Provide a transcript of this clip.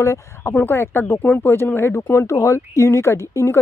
আপোনালোকৰ একটা ডকুমেণ্ট প্ৰয়োজন হ'ব। সেই ডকুমেণ্টটো হ'ল ইউনিক আইডি। Unique.